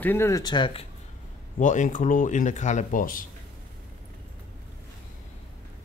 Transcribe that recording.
Continue to check what included in the color box.